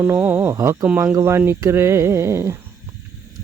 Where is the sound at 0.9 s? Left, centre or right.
Centre.